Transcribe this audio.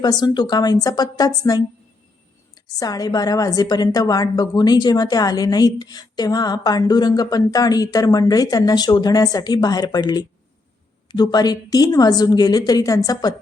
पासून तुकामाईंचा पत्ताच नाही. 12:30 वाजेपर्यंत वाट बघूनही जेव्हा ते आले नाहीत, तेव्हा पांडुरंगपंत आणि इतर मंडळी त्यांना शोधण्यासाठी बाहेर पडली. दुपारी 3 वाजून गेले तरी त्यांचा पत्ता.